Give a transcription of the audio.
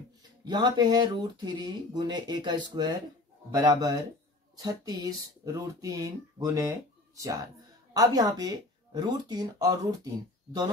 यहाँ पे है √3 गुने ए का स्क्वायर बराबर 36 √3 गुने 4। अब यहाँ पे √3 और √3 दोनों।